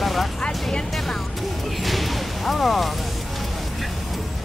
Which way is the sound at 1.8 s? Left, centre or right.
Centre.